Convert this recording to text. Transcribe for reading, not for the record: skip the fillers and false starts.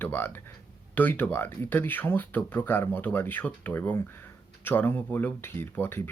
দ্বৈতবাদ ইত্যাদি সমস্ত প্রকার মতবাদী সত্য এবং চরমোপলব্ধির পথে।